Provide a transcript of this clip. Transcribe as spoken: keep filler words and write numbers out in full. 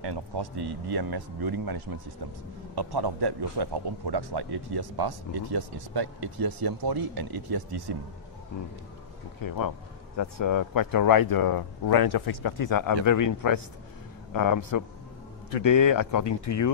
And of course the B M S, Building Management Systems. A part of that, we also have our own products like A T S Bus, Mm-hmm. A T S Inspect, A T S C M four D, and A T S D SIM. Mm. Okay, wow. That's uh, quite a wide uh, range of expertise. I, I'm Yep. very impressed. Um, so today, according to you,